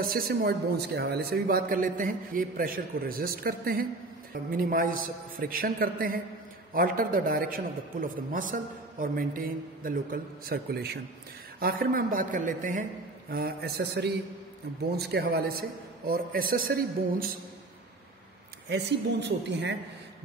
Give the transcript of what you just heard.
सिसेमॉइड bones के हवाले से भी बात कर लेते हैं। ये प्रेशर को रेजिस्ट करते हैं, मिनिमाइज फ्रिक्शन करते हैं, alter the direction of the pull of the muscle और maintain the local circulation. आखिर में हम बात कर लेते हैं एसेसरी बोन्स के हवाले से। और एसेसरी बोन्स ऐसी बोन्स होती हैं।